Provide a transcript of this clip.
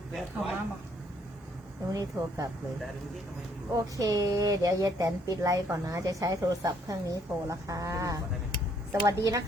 เขามาบอก ยังไม่ได้โทรกลับเลย โอเค เดี๋ยวยายแตนปิดไลฟ์ก่อนนะ จะใช้โทรศัพท์เครื่องนี้โทรละค่ะ สวัสดีนะคะ